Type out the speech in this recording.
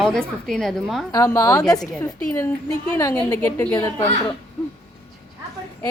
August 15 அதுமா? ஆமாம், August 15 அன்னைக்கு நாங்கள் இந்த கெட் டுகெதர் பண்ணுறோம்.